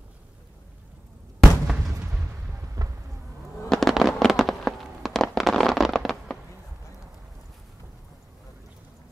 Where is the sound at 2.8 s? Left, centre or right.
Right.